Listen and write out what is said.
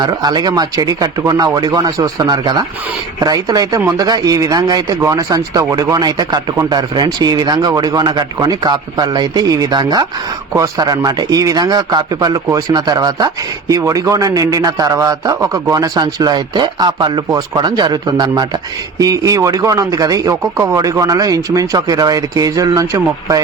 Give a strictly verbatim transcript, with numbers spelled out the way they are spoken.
అలాగే మా చెడి కట్టుకున్న ఒడిగోన చూస్తున్నారు కదా, రైతులైతే ముందుగా ఈ విధంగా అయితే గోనె సంచితో ఒడిగోన అయితే కట్టుకుంటారు ఫ్రెండ్స్. ఈ విధంగా ఒడిగోన కట్టుకొని కాపీ పళ్ళు అయితే ఈ విధంగా కోస్తారనమాట. ఈ విధంగా కాపీ పళ్ళు కోసిన తర్వాత ఈ ఒడిగోన నిండిన తర్వాత ఒక గోనె సంచిలో అయితే ఆ పళ్ళు పోసుకోవడం జరుగుతుందన్నమాట. ఈ ఈ ఒడిగోన ఉంది కదా, ఈ ఒక్కొక్క ఒడిగోనలో ఇంచుమించు ఒక ఇరవై ఐదు కేజీల నుంచి ముప్పై.